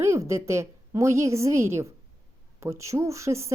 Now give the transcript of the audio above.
Кривдите моїх звірів. Почувши.